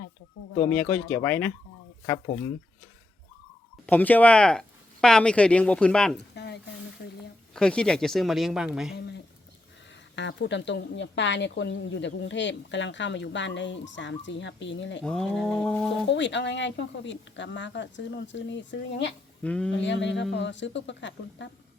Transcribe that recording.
ตัวผู้ ตัวเมียก็จะเก็บไว้นะ ใช่ ครับผม ผมเชื่อว่าป้าไม่เคยเลี้ยงวัวพื้นบ้าน ใช่ใช่ไม่เคยเลี้ยง เคยคิดอยากจะซื้อมาเลี้ยงบ้างไหม ไม่ไม่พูดตามตรงอย่างป้าเนี่ยคนอยู่แต่กรุงเทพกำลังเข้ามาอยู่บ้านได้3-4-5 ปีนี่แหละ อ๋อ แค่นั้นแหละช่วงโควิดเอาง่ายๆช่วงโควิดกลับมาก็ซื้อนู่นซื้อนี่ซื้ออย่างเงี้ย อื มาเลี้ยงไปก็พอซื้อปุ๊บก็ขาดทุนปั๊บ